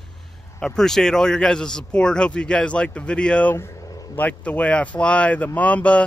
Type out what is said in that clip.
I appreciate all your guys' support. Hope you guys like the video, like the way I fly the Mamba.